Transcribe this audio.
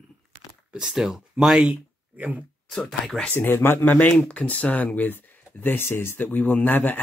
But still, I'm sort of digressing here. My main concern with this is that we will never